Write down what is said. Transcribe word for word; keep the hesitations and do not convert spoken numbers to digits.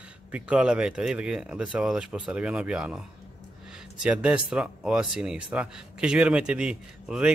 Piccola levetta, vedete che adesso vado a spostare piano piano, sia a destra o a sinistra, che ci permette di regolare.